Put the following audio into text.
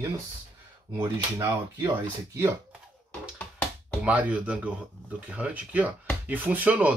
Um original aqui, ó, esse aqui, ó. O Mario Duck Hunt aqui, ó. E funcionou.